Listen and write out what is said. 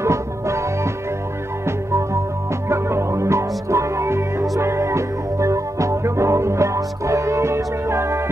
Come on and squeeze me. Come on and squeeze me.